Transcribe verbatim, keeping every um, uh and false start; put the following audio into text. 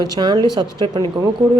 சேனலையும் சப்ஸ்கிரைப் பண்ணிக்கோங்க. கூடவே.